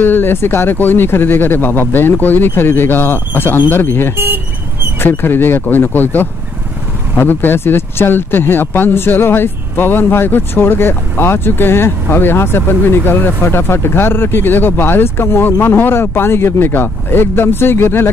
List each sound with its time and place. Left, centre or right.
0.0 s speech: left